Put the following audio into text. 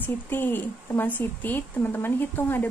Siti. Teman Siti, teman-teman hitung ada